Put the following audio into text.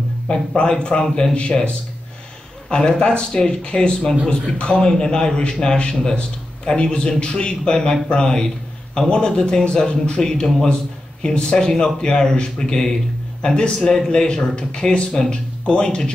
MacBride from Glenshesk. And at that stage, Casement was becoming an Irish nationalist, and he was intrigued by MacBride. And one of the things that intrigued him was him setting up the Irish Brigade. And this led later to Casement going to